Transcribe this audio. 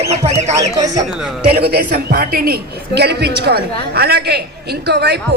పథకాల కోసం తెలుగుదేశం పార్టీని గెలిపించుకోవాలి. అలాగే ఇంకోవైపు.